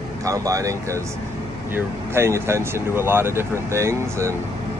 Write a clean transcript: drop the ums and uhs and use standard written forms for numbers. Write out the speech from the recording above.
Combining, because you're paying attention to a lot of different things, and